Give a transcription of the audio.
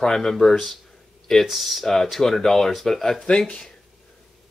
Prime members, it's $200. But I think